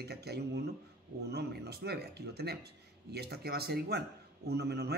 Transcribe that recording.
Que aquí hay un 1, 1 menos 9, aquí lo tenemos. ¿Y esto qué va a ser igual? 1 menos 9.